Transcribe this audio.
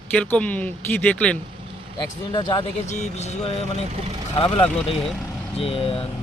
কিরকম কি দেখলেন? অ্যাক্সিডেন্টটা যা দেখেছি, বিশেষ করে মানে খুব খারাপ লাগলো দেখে যে।